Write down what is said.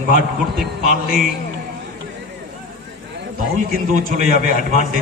Convert করতে পারলে দল কিন্তু চলে যাবে অ্যাডভান্টেজ।